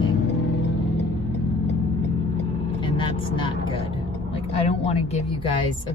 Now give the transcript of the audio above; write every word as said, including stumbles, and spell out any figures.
And that's not good. Like, I don't want to give you guys a